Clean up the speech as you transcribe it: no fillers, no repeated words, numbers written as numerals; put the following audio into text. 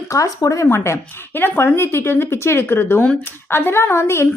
காசு போடவே மாட்டேன். ஏன்னா குழந்தைய தூக்கிட்டு வந்து பிச்சை எடுக்கிறதும் அதெல்லாம் நான் வந்து.